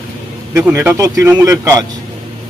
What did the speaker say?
দেখুন, এটা তো তৃণমূলের কাজ।